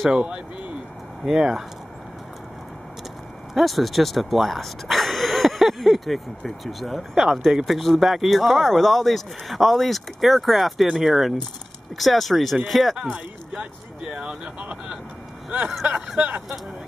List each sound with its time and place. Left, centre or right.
1.2 s speech: centre
3.5 s speech: centre
14.0 s speech: centre
15.7 s speech: centre
16.2 s speech: right